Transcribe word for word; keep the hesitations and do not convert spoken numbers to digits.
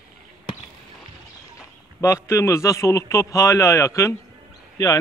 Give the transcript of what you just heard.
Baktığımızda soluk top hala yakın. Yani